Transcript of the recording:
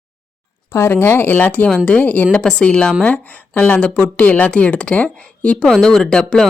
பாருங்கள், எல்லாத்தையும் வந்து எண்ணெய் பசை இல்லாமல் நல்லா அந்த பொட்டு எல்லாத்தையும் எடுத்துட்டேன். இப்போ வந்து ஒரு டப்பில்.